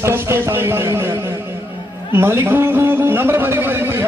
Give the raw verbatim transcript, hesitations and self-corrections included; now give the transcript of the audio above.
के पानी मालिक को नम्र भरी विनती है।